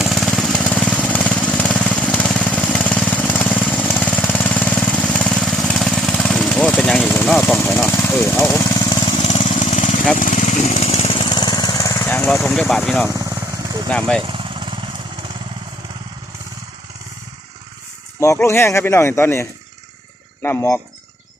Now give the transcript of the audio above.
โอ้เป็นหยังอีกเนาะกล่องไปเนาะเออเอา ครับ ยางรอทงเจ้าบาทพี่น้อง สูบน้ำไว้ หมอกลงแห้งครับพี่น้องตอนนี้ น้ำหมอก